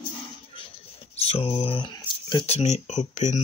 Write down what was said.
So let me open.